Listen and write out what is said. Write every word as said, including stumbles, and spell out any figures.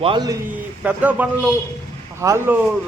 వాళ్ళు ఈ పెద్ద బండ్లు హాల్లో.